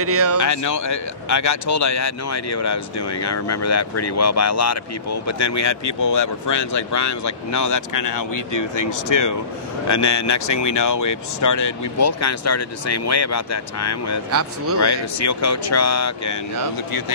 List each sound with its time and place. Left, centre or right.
0.0 s speech: right
0.4 s speech: left